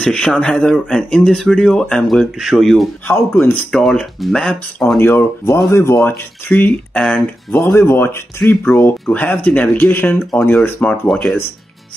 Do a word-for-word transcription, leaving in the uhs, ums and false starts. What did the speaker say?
This is Shan Haider, and in this video I'm going to show you how to install maps on your Huawei Watch three and Huawei Watch three Pro to have the navigation on your smartwatches.